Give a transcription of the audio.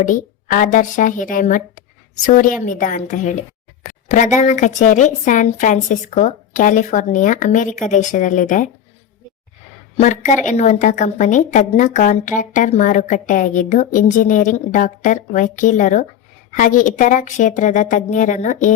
ಆದರ್ಶ ಹಿರೇಮಠ್, ಸೂರ್ಯ ಮಿದ ಅಂತ ಹೇಳಿ. ಪ್ರಧಾನ ಕಚೇರಿ ಸ್ಯಾನ್ ಫ್ರಾನ್ಸಿಸ್ಕೋ, ಕ್ಯಾಲಿಫೋರ್ನಿಯಾ, ಅಮೆರಿಕ ದೇಶದಲ್ಲಿದೆ. ಮರ್ಕರ್ ಎನ್ನುವಂತಹ ಕಂಪನಿ ತಜ್ಞ ಕಾಂಟ್ರಾಕ್ಟರ್ ಮಾರುಕಟ್ಟೆಯಾಗಿದ್ದು, ಇಂಜಿನಿಯರಿಂಗ್, ಡಾಕ್ಟರ್, ವಕೀಲರು ಹಾಗೆ ಇತರ ಕ್ಷೇತ್ರದ ತಜ್ಞರನ್ನು.